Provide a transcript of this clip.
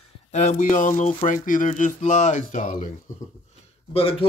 And we all know, frankly, they're just lies, darling. But I'm